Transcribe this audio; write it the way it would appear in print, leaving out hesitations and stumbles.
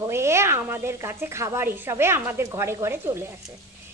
হয়ে আমাদের কাছে খাবার হিসাবে আমাদের ঘরে ঘরে চলে আসে।